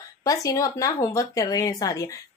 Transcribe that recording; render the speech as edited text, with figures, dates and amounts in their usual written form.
बस इन्हों अपना होमवर्क कर रहे हैं सादिया।